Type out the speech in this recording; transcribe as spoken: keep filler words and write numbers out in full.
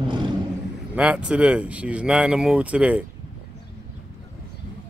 Not today. She's not in the mood today.